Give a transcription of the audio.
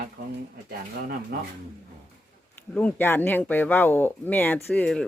ของอาจารย์เรานำเนาะ ลุงจานแห่งไปเว้าแม่ซื้อ